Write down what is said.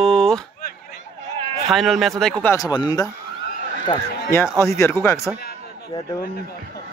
Final म्याचमा दाइ को को आएको छ भनिदिनु त? यहाँ अतिथिहरू को को आएको छ?